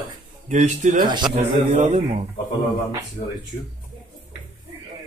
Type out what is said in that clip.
Geçtiler. Fazla geri alayım mı abi? Kapalı alanda sigara içiyor.